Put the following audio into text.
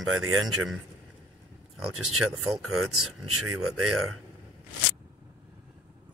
By the engine. I'll just check the fault codes and show you what they are.